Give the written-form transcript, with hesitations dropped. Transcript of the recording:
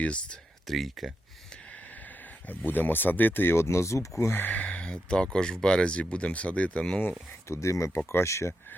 Трійки. Будемо садити і однозубку також в березі будемо садити. Ну, туди ми поки ще.